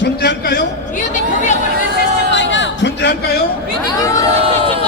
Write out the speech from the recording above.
존재할까요? Do you think Korea would have existed by now? 존재할까요? Do you think it would have existed?